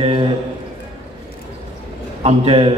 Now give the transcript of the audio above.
आमचे.